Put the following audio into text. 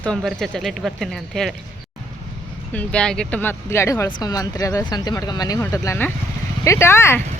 ತೊಗೊಂಬರ್ರಿ ಚಚಲ್, ಇಟ್ಟು ಬರ್ತೀನಿ ಅಂಥೇಳಿ. ಬ್ಯಾಗ್ ಇಟ್ಟು ಮತ್ತೆ ಗಾಡಿ ಹೊಳ್ಸ್ಕೊಂಬಂತ್ರಿ. ಅದು ಸಂತೆ ಮಾಡ್ಕೊಂಡು ಮನೆಗೆ ಹೊಂಟದ್ಲಾನ ಇಟ್ಟ.